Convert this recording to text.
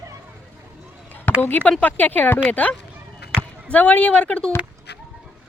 दोघी पण पक्क्या खेळाडू आहेत हा. जवळ ये वरकड तू.